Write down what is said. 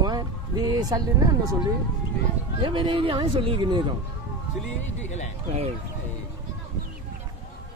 Di salin anu suli. Ya, beda ini yang suli gini tu. Suli iduik lah.